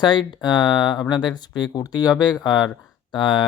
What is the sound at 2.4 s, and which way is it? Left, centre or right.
Speech, left.